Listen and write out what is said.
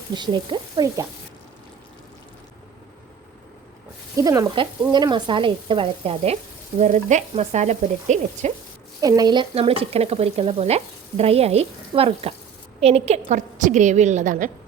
ഡിഷിലേക്ക് ഒഴിക്കാം. ഇത് നമുക്ക് ഇങ്ങനെ മസാല ഇട്ട് വഴറ്റാതെ വെറുതെ മസാല പുരട്ടി വെച്ച് എണ്ണയിൽ നമ്മൾ ചിക്കനൊക്കെ പൊരിക്കുന്ന പോലെ ഡ്രൈ ആയി വറുക്കാം. എനിക്ക് കുറച്ച് ഗ്രേവി ഉള്ളതാണ്.